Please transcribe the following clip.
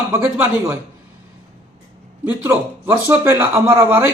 મગજમાં નહીં હોય. મિત્રો, વર્ષો પહેલાં અમારા વારઈ.